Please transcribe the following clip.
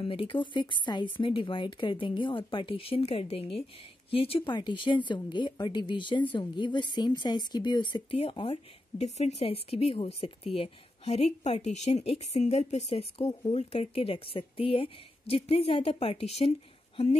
Memory को fix size में divide कर देंगे और पार्टीशन कर देंगे। ये जो पार्टीशंस होंगे और डिविजन्स होंगी वो सेम साइज की भी हो सकती है और डिफरेंट साइज की भी हो सकती है। हर एक पार्टीशन एक सिंगल प्रोसेस को होल्ड करके रख सकती है। जितने ज़्यादा पार्टीशन हमने